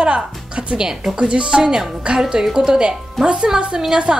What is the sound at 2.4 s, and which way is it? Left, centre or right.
Speech, centre.